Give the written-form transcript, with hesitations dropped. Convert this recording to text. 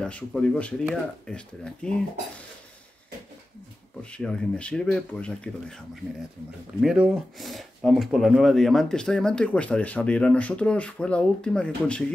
Su código sería este de aquí. Por si a alguien le sirve, pues aquí lo dejamos. Mira, ya tenemos el primero. Vamos por la nueva diamante. Esta diamante cuesta de salir. A nosotros fue la última que conseguimos.